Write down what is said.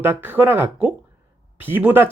크거나 같고 b보다.